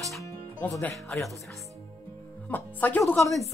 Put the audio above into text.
した。本当にね、ありがとうございます。まあ、先ほどからね、実